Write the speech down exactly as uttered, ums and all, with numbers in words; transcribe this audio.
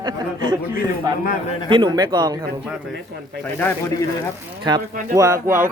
ขอบคุณพี่หนุ่มมากๆเลยนะครับ พี่หนุ่มแม่กองครับผม มากเลยใส่ได้พอดีเลยครับ ครับกลัวกลัวเอา